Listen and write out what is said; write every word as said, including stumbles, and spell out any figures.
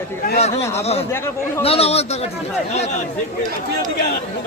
না না, আমার দেখা ঠিক আছে।